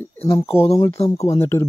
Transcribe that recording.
നമുക്ക് കോതമംഗലത്ത് നമുക്ക് വന്നിട്ടൊരു.